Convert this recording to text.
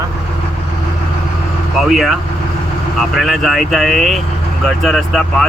पाहूया, आपल्याला जायचं आहे घरचा रस्ता. 5.